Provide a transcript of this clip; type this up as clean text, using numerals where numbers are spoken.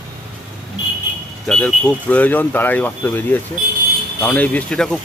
যাদের খুব প্রয়োজন তারাই মাত্র বেরিয়েছে, কারণ এই বৃষ্টিটা খুব।